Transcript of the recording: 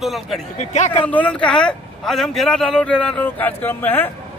आंदोलन करिए। फिर क्या आंदोलन का है? आज हम घेरा डालो डेरा डालो कार्यक्रम में है।